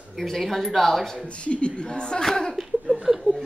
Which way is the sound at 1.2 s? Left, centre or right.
Left.